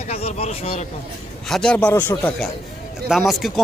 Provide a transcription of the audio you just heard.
1200 টাকা। 1200 টাকা দাম আজকে কম।